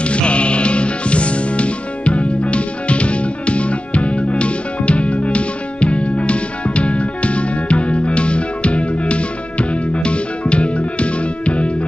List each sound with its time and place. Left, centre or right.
0.0 s music: left